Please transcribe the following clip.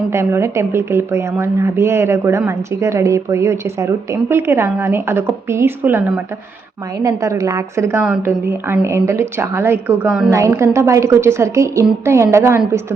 టైంలోనే టెంపుల్కి వెళ్ళిపోయాము. అండ్ నబియా ఐరా కూడా మంచిగా రెడీ అయిపోయి వచ్చేసారు. టెంపుల్కి రాగానే అదొక పీస్ఫుల్ అన్నమాట. మైండ్ అంతా రిలాక్స్డ్గా ఉంటుంది. అండ్ ఎండలు చాలా ఎక్కువగా ఉన్నాయి. 9కంతా బయటకు వచ్చేసరికి ఇంత ఎండగా అనిపిస్తుంది.